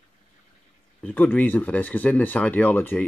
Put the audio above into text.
There's a good reason for this, because in this ideology,